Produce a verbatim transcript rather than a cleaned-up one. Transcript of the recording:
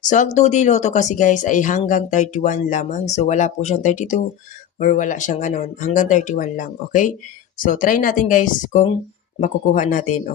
So, ang two D Lotto kasi guys ay hanggang thirty-one lamang. So, wala po siyang thirty-two or wala siyang ganon. Hanggang thirty-one lang, okay? So, try natin guys kung makukuha natin.